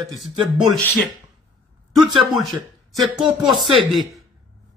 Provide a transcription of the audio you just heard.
Se bullshit. Tout se bullshit. Se kon posede.